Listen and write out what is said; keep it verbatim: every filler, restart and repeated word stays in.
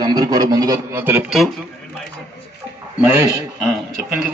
అందరూ కూడా ముందుగా తెలుపుతూ మహేష్ చెప్పండి.